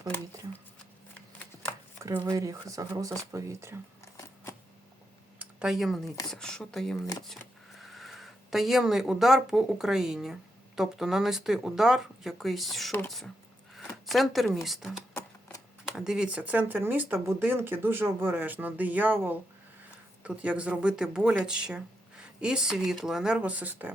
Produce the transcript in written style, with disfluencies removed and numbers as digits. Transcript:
Повітря. Кривий Ріг, загроза з повітря. Таємниця. Що таємниця? Таємний удар по Україні. Тобто нанести удар якийсь, що це? Центр міста. А дивіться, центр міста, будинки, дуже обережно. Диявол. Тут як зробити боляче. І світло, енергосистема.